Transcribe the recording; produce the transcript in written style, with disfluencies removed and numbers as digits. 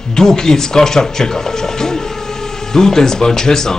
Դուք ինձ կաշառք չեք առաջարկել։ Դու տենց բան չես։